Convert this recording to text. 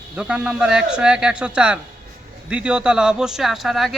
দোকান নাম্বার 101, 104, দ্বিতীয় তলা। অবশ্যই আসার আগে।